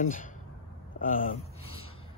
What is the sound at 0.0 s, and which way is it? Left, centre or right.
Speech, left.